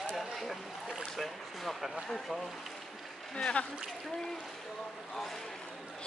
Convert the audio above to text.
Ja.